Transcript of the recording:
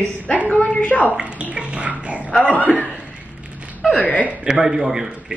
That can go on your shelf. Oh. That's okay. If I do, I'll give it to Kate.